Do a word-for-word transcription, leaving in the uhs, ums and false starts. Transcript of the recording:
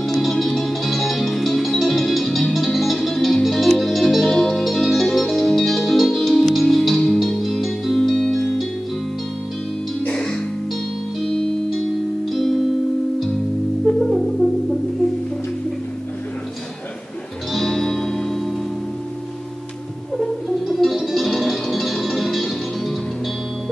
(no speech)